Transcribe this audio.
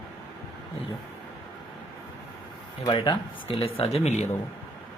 এই যে এবার এটা স্কেলের সাহায্যে মিলিয়ে দেবো।